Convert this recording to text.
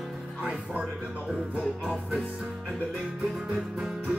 I farted in the Oval Office and the Lincoln bedroom too.